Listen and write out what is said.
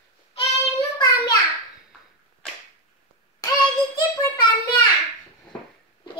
Ei, nu pe mea. Ei, de ce pui pe mea?